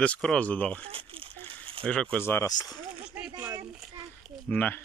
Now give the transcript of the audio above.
Ide skroz do dole. Viš kako je zaraslo. Ne.